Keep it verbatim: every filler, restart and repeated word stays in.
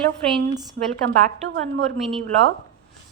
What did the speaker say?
Hello friends, welcome back to one more mini vlog.